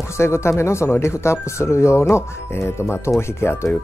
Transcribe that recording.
防ぐためのそのリフトアップする用の、頭皮ケアという。